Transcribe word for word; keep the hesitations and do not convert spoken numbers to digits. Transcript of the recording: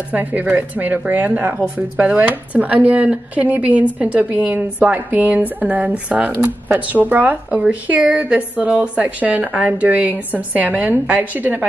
That's my favorite tomato brand at Whole Foods, by the way. Some onion, kidney beans, pinto beans, black beans, and then some vegetable broth. Over here, this little section, I'm doing some salmon. I actually didn't buy